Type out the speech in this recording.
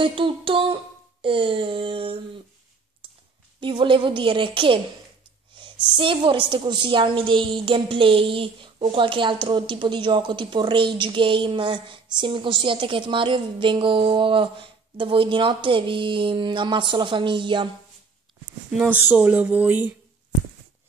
È tutto, vi volevo dire che se vorreste consigliarmi dei gameplay o qualche altro tipo di gioco, tipo Rage Game, se mi consigliate Cat Mario vengo da voi di notte e vi ammazzo la famiglia. Non solo voi.